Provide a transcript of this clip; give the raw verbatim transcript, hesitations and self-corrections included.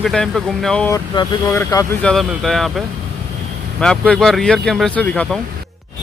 के टाइम पे घूमने आओ और ट्रैफिक वगैरह काफ़ी ज़्यादा मिलता है यहाँ पे। मैं आपको एक बार रियर कैमरे से दिखाता हूँ।